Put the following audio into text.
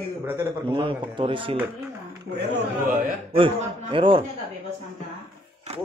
Berarti ada perkembangan. Ini factory select. Dua ya. Wih, error. Bebas.